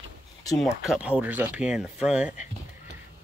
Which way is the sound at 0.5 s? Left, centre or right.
Centre.